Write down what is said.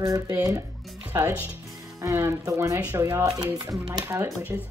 Been touched. The one I show y'all is my palette, which is